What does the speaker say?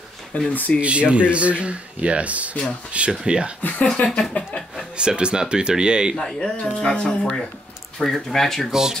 And then see the upgraded version? Yes. Yeah. Sure, yeah. Except it's not 338. Not yet. Tim's got something for you. To match your gold.